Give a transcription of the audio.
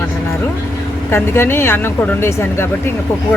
అంటున్నారు. అందుకని అన్నం కూడా వండేసాను కాబట్టి ఇంకా పప్పు కూడా.